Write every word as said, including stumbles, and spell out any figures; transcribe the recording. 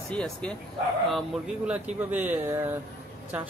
আজকে মুরগিগুলা কিভাবে চাষ।